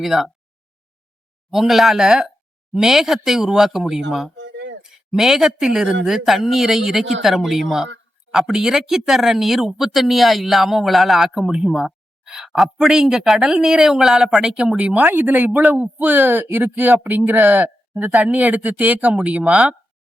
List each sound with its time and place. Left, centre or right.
0.0 s a man's voice: centre
1.5 s a man's voice: centre
12.2 s a sound: centre
12.5 s speech: centre
14.4 s speech: right
15.0 s speech: right